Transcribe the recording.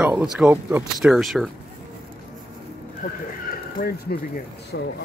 Oh, let's go upstairs here. Okay, rain's moving in, so.